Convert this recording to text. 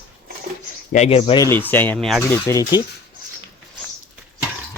ગાગર ભરેલી છે અહીંયા, મેં આગળ ભરી હતી.